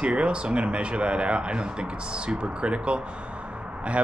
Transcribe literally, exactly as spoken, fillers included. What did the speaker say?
Material, so I'm gonna measure that out. I don't think it's super critical. I have